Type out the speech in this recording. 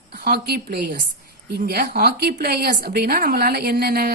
Hockey players. இங்க hockey players அப்படின்னா நம்மளால என்னென்ன